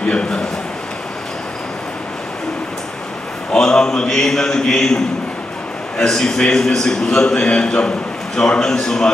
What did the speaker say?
We have done. और हम again and again ऐसी फेज में से गुजरते हैं जब जॉर्डन हमारे।